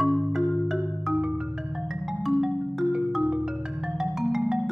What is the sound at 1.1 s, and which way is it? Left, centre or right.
Music, centre.